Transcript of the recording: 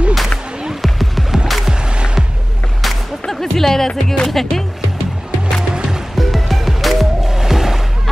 कस्तो खुसी लागिरहेछ कि उसलाई।